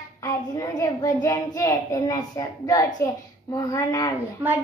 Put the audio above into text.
આજનું જે ભજન છે તેના શબ્દો છે મોહન આવ્યા.